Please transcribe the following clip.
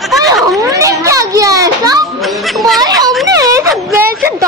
भाई हमने क्या किया ऐसा? भाई हमने ऐसे वैसे।